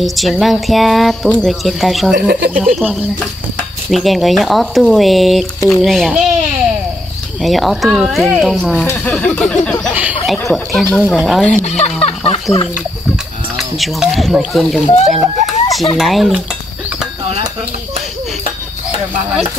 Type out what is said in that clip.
Chỉ mang theo tú người chế ta rồi luôn nó tuôn vì tiền người do tu từ này ạ, do tu từ đông mà ai của theo nó người ở lên nó tu chùa mà trên rồi mà cha chỉ lấy đi.